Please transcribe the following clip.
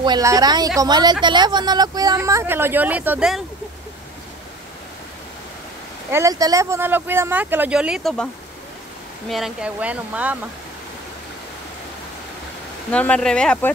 Huela gran, y como él el teléfono lo cuida más que los yolitos de él. Él el teléfono lo cuida más que los yolitos, va. Miren qué bueno, mamá. Norma al revés ha puesto.